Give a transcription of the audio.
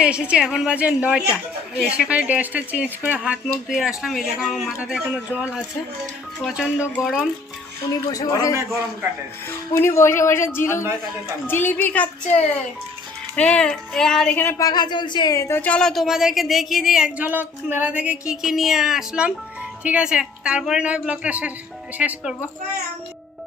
এসেছি, এখন বাজে 9টা। এসে খালি ড্রেসটা চেঞ্জ করে হাত মুখ ধুয়ে আসলাম। এই দেখো আমার মাথাতে এখনো জল আছে, প্রচণ্ড গরম। উনি বসে বসে জিলিপি খাচ্ছে। হ্যাঁ, আর এখানে পাখা চলছে। তো চলো তোমাদেরকে দেখিয়ে দিই এক ঝলক মেলা থেকে কি কি নিয়ে আসলাম, ঠিক আছে? তারপরে নয় ব্লগটা শেষ করবো।